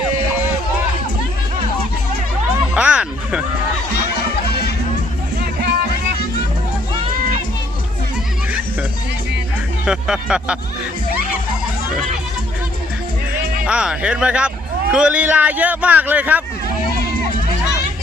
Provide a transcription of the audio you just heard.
อ่าน เห็นไหมครับ คือลีลาเยอะมากเลยครับ